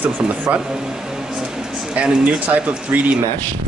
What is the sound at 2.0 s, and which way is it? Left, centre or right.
Speech, right.